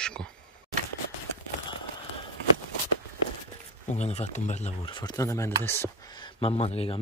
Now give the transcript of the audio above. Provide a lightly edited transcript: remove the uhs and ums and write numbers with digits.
Comunque hanno fatto un bel lavoro. Fortunatamente adesso man mano che